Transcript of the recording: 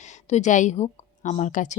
তো যাই হোক, আমার কাছে।